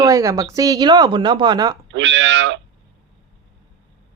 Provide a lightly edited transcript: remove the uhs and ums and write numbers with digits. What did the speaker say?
น่วยก็บัก 4 กิโลพุ้นเนาะพ่อเนาะ พู้นแล้ว